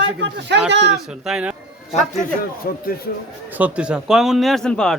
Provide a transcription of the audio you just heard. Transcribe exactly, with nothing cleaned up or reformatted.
আটত্রিশশো, তাই না? ছত্রিশশো। ছত্রিশশো। কয় মন নিয়ে আসছেন পাট?